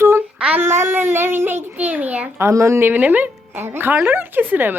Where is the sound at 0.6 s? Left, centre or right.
Right.